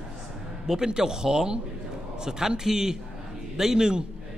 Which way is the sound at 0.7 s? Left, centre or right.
Centre.